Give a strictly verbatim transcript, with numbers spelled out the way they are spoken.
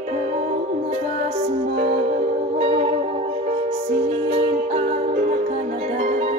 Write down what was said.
Kung nabasa mo, sin ang nakalagay.